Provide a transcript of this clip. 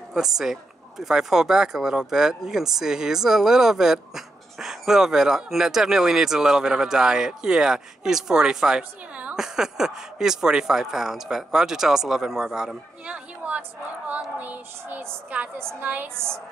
Let's see. If I pull back a little bit, you can see he's a little bit, definitely needs a little bit of a diet. Yeah, he's 45. You know. He's 45 pounds, but why don't you tell us a little bit more about him? You know, he walks really well on leash. He's got this nice